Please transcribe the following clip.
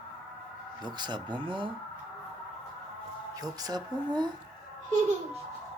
Yoksa bu mu? Yoksa bu mu?